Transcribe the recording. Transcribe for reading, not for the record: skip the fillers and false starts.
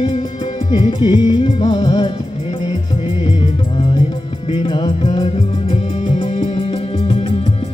এ কি বাজ এনেছে হায় বিনা কারণে।